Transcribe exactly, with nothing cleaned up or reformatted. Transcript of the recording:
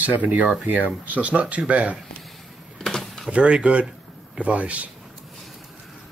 seventy R P M, so it's not too bad. A very good device.